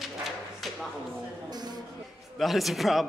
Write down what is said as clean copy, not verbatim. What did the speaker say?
That is a problem.